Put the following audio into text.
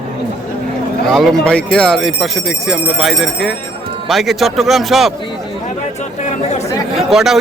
আলম ভাইকে। আর এই পাশে দেখছি আমরা ভাইদেরকে। ভাইকে চট্টগ্রাম সব কটা?